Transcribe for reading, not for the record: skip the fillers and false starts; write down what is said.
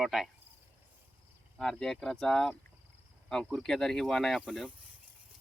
Plot आहे. अर्ध्या एकराचा अंकुर केदार हे वाण आहे आपलं.